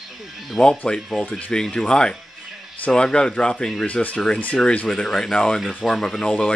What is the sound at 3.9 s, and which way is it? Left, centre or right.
Speech, left.